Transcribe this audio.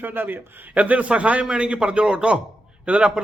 അറിയാം. എന്തെങ്കിലും സഹായം വേണമെങ്കിൽ പറഞ്ഞോളൂ കേട്ടോ. എന്നാലും.